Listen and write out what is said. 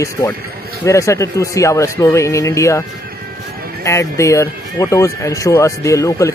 Spot. We are excited to see our explorer in India, add their photos and show us their local.